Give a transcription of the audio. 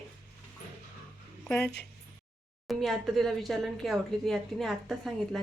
कोणाची? मी आत्ता तिला विचारलं की आवडली ती, तिने आत्ता सांगितलं.